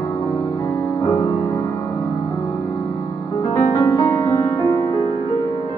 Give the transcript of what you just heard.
(no speech)